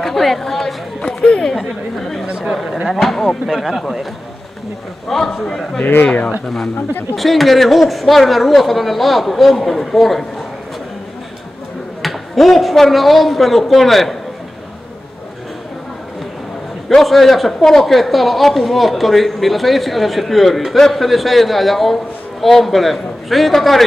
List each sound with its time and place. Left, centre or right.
0.0 s chatter: centre
1.0 s chatter: left
1.5 s chatter: centre
2.3 s a sound: centre
2.9 s a man's voice: centre
5.4 s a man's voice: centre
5.8 s speech: left
6.4 s a man's voice: centre
12.0 s a man's voice: centre
16.9 s a man's voice: centre